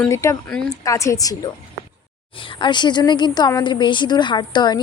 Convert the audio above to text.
মন্দিরটা কাছেই ছিল, আর সেজন্য কিন্তু আমাদের বেশি দূর হাঁটতে হয়নি।